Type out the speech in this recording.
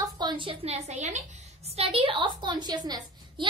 Of consciousness है, यानी study of consciousness.